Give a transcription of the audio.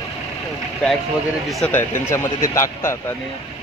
Bags वगैरे दिसत आहे, त्यांच्यामध्ये ते टाकतात आणि.